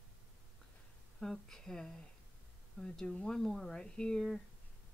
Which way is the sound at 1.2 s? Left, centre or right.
Centre.